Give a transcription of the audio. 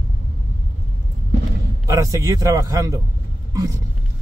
Para seguir trabajando.